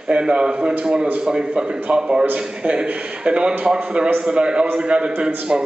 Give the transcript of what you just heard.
And we went to one of those funny fucking pot bars, and no one talked for the rest of the night. I was the guy that didn't smoke.